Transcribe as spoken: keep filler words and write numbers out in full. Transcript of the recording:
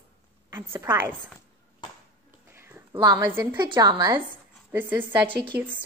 And surprise. Llamas in Pajamas. This is such a cute